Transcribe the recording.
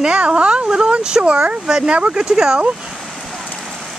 Now, huh? A little unsure, but now we're good to go.